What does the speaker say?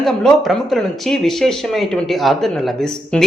రంగంలో ప్రముఖుల నుంచి విశేషమైనటువంటి ఆదరణ లభిస్తుంది.